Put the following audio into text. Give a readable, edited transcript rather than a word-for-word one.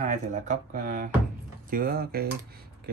Hai thì là cốc chứa cái.